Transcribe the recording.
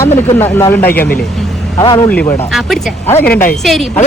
ഞാൻ നിനക്ക് നാളുണ്ടാക്കി തന്നില്ലേ, അതാണ് ഉള്ളിവട. ആ പിടിച്ചേ. അതെങ്ങനെ ഉണ്ടായി? ശരി.